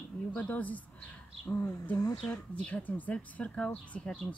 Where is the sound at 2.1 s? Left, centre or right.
Centre.